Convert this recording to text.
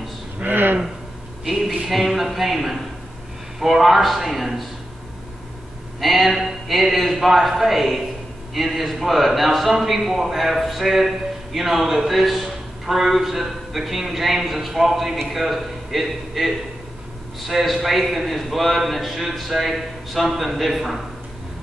Amen. He became the payment for our sins. And it is by faith in His blood. Now, some people have said, you know, that this proves that the King James is faulty because it says faith in His blood and it should say something different.